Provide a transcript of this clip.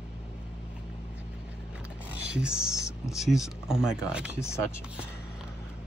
She's, oh my god, she's such.